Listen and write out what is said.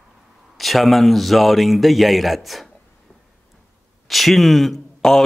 Chamanzoringda yayrat. Chin.